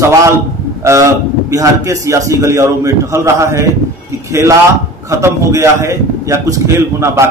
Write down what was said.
सवाल बिहार के सियासी गलियारों में टहल रहा है कि खेला खत्म हो गया है या कुछ खेल होना बाकी।